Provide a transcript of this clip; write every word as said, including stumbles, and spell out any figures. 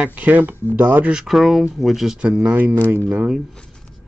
Kemp Dodgers Chrome, which is to nine ninety-nine.